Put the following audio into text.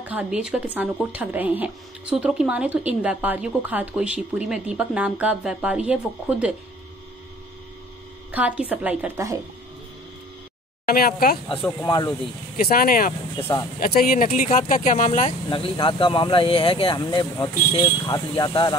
खाद बेचकर किसानों को ठग रहे हैं। सूत्रों की माने तो इन व्यापारियों को खाद कोई शिवपुरी में दीपक नाम का व्यापारी है, वो खुद खाद की सप्लाई करता है। नाम है आपका? अशोक कुमार लोधी। किसान हैं आप? किसान। अच्छा, ये नकली खाद का क्या मामला है? नकली खाद का मामला ये है कि हमने भौती से खाद लिया था।